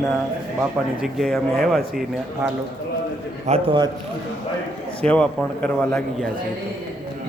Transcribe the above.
બાપાની જગ્યાએ અમે આવ્યા છીએ ને આ હાથો હાથ સેવા પણ કરવા લાગી ગયા છીએ. તો.